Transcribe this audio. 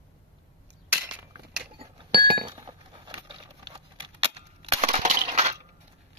(no speech)